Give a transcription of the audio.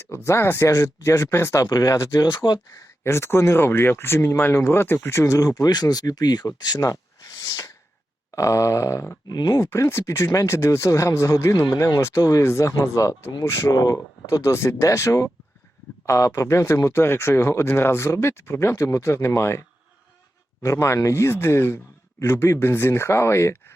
От зараз я вже перестав перевіряти той розход, я вже такого не роблю. Я включив мінімальні обороти, включив другу повишену, собі поїхав. Тишина. Ну, в принципі, чуть менше 900 грам за годину мене влаштовує за глаза, тому що то досить дешево, а проблем той мотор, якщо його один раз зробити, проблем той мотор немає. Нормально їздить, любий бензин хаває.